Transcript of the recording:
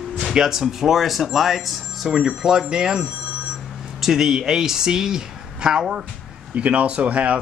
You got some fluorescent lights, so when you're plugged in to the AC power, you can also have